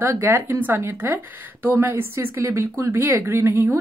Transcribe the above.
गैर इंसानियत है। तो मैं इस चीज़ के लिए बिल्कुल भी एग्री नहीं हूँ।